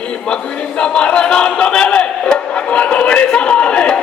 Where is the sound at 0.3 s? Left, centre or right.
Centre.